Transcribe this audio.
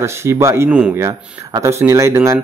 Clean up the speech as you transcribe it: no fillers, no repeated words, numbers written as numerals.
Shiba Inu ya, atau senilai dengan